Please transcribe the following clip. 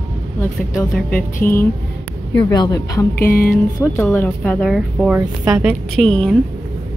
Looks like those are 15. Your velvet pumpkins with the little feather for 17.